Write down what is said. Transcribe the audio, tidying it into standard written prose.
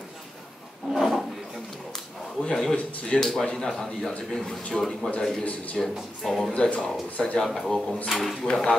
我想因为时间的关系，那唐里长这边我们就另外再约时间哦，我们再找三家百货公司，我想大家。